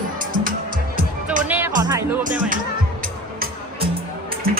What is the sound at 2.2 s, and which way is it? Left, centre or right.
Music, right.